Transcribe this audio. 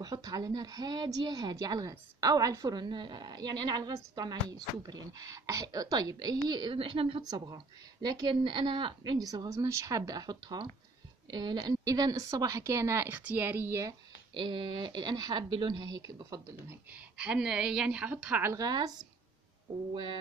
بحطها على نار هادية هادية على الغاز أو على الفرن، يعني أنا على الغاز تطلع معي سوبر يعني. طيب هي إحنا بنحط صبغة، لكن أنا عندي صبغة بس مش حابة احطها، لأن إذا الصبغه حكينا اختيارية، أنا حابة لونها هيك، بفضل لونها هيك. يعني ححطها على الغاز.